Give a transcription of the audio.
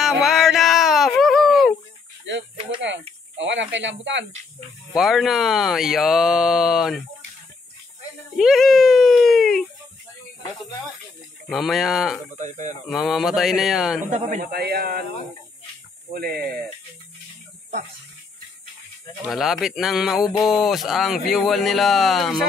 Fire na! Woohoo! Fire na! Iyon. Yee! Mamaya, mamamatay na yan. Mamatayan ulit. Malapit nang maubos ang fuel nila.